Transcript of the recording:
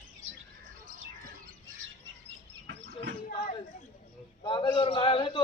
कागज और लाया है तो।